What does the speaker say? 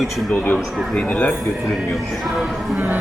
İçinde oluyormuş bu peynirler, götürülmüyormuş.